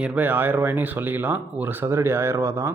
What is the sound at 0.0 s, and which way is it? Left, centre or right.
Speech, centre.